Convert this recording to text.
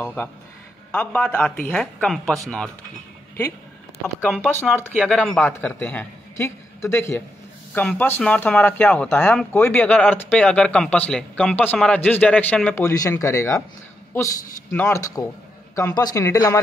होगा। अब बात आती है कंपास नॉर्थ की, ठीक। अब कंपास नॉर्थ की अगर हम बात करते हैं, ठीक, तो देखिए कंपास नॉर्थ हमारा क्या होता है, हम कोई भी अगर अर्थ पे अगर कंपास ले, कंपास हमारा जिस डायरेक्शन में पोजीशन करेगा उस नॉर्थ को कंपास की निडल हमारे।